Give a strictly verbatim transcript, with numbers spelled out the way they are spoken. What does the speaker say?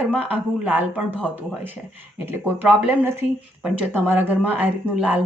ઘરમાં આવું લાલ પણ ભાવતું હોય છે, એટલે કોઈ પ્રોબ્લેમ નથી. પણ જો તમારા ઘરમાં આ રીતનું લાલ